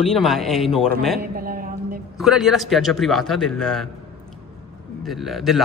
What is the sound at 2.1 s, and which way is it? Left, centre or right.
A man's voice, centre.